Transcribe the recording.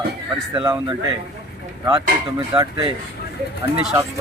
పరిస్థితి ఎలా ఉందంటే రాత్రి 9 దాటితే అన్ని షాప్స్.